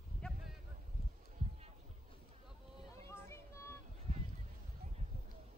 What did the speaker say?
Yep.